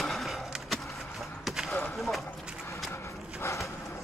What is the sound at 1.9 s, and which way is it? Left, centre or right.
Speech, centre.